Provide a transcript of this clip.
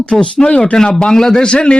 প্রশ্নই ওঠে না। বাংলাদেশে।